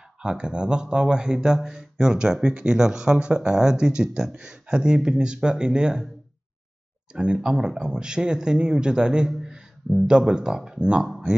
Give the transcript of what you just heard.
هكذا ضغطة واحدة يرجع بك إلى الخلف عادي جدا. هذه بالنسبة إلى يعني الأمر الأول. الشيء الثاني يوجد عليه double tap. نعم.